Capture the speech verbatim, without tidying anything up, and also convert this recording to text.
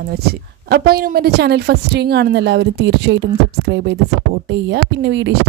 വെച്ച്. അപ്പോൾ അതിന് മുമ്പ് എൻ്റെ channel first time കാണുന്ന എല്ലാവരും തീർച്ചയായിട്ടും സബ്സ്ക്രൈബ് ചെയ്ത് സപ്പോർട്ട് ചെയ്യുക. പിന്നെ വീഡിയോ.